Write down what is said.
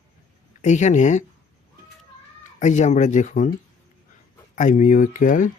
এইখানে এই যে আমরা দেখুন I mu equal.